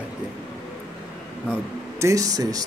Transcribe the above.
Right there. Now this is